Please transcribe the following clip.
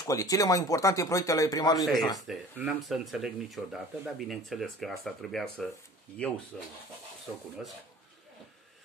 Școlii. Cele mai importante proiecte ale primarului Așa este. N-am să înțeleg niciodată, dar bineînțeles că asta trebuia să eu să o cunosc.